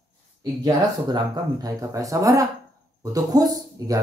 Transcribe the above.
1100 ग्राम का मिठाई का पैसा भरा, वो तो खुश।